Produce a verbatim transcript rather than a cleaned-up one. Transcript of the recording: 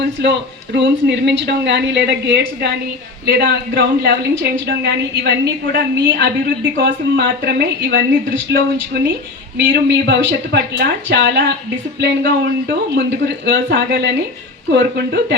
స్కూల్స్లో రూమ్స్ నిర్మించడం కానీ, లేదా గేట్స్ కానీ, లేదా గ్రౌండ్ లెవెలింగ్ చేయించడం కానీ, ఇవన్నీ కూడా మీ అభివృద్ధి కోసం మాత్రమే. ఇవన్నీ దృష్టిలో ఉంచుకుని మీరు మీ భవిష్యత్తు పట్ల చాలా డిసిప్లిన్గా ఉంటూ ముందుకు ఆ, సాగాలని కోరుకుంటూ.